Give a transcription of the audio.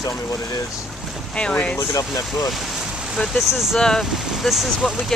Tell me what it is. Anyways, we can look it up in that book. But this is what we get.